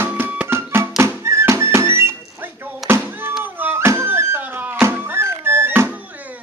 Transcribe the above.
はい、と上のが踊ったら下のも踊れ。